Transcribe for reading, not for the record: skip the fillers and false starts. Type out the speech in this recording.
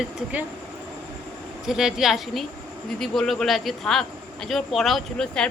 থেকে ছেলে আজকে আসেনি, দিদি বললো, বলে আজকে থাক, আজকে ওর পড়াও ছিল, স্যার।